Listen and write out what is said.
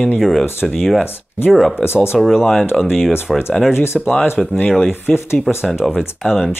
Euros to the US. Europe is also reliant on the US for its energy supplies, with nearly 50% of its LNG